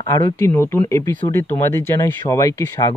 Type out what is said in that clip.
আরও একটি নতুন এপিসোডে তোমাদের জানাই সবাইকে স্বাগত।